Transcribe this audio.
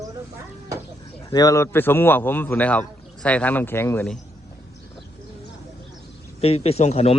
เรียกว่ารถไปสมงัวผมฝุ่นนะครับ ใส่ทั้งน้ำแข็งมือนี้ ไปส่งขนม